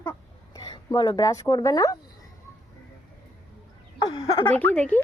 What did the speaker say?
বলো, ব্রাশ করবে না? দেখি দেখি।